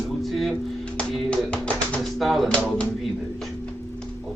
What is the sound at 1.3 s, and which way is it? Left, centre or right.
Speech, centre.